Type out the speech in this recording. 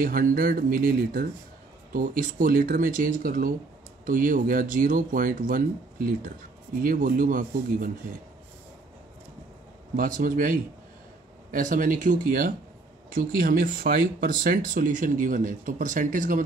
100 millilitre, तो इसको litre में चेंज कर लो तो ये हो गया 0.1 लीटर। ये वॉल्यूम आपको गिवन है। बात समझ में आई? ऐसा मैंने क्यों किया? क्योंकि हमें 5% सॉल्यूशन गिवन है, तो परसेंटेज का।